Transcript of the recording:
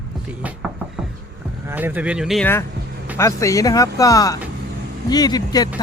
สี เล่มทะเบียนอยู่นี่นะ ภาษีนะครับก็ 27